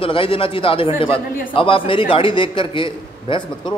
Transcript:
तो लगा ही देना चाहिए था आधे घंटे बाद। अब आप मेरी गाड़ी देख करके बहस मत करो।